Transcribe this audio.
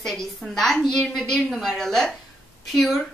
Serisinden 21 numaralı Pure.